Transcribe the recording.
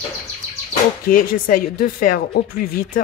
Ok, j'essaye de faire au plus vite.